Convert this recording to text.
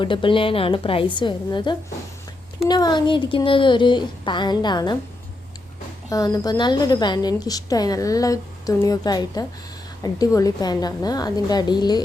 499 ആണ് പ്രൈസ് വരുന്നത്. പിന്നെ വാങ്ങിയിരിക്കുന്നത് ഒരു പാൻറ്റാണ്. ഇപ്പോൾ നല്ലൊരു പാൻറ്, എനിക്കിഷ്ടമായി. നല്ല തുണിയൊക്കെ ആയിട്ട് അടിപൊളി പാൻറ്റാണ്. അതിന്റെ അടിയിൽ.